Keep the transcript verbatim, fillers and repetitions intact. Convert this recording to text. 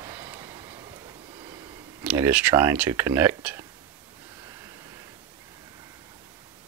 It is trying to connect.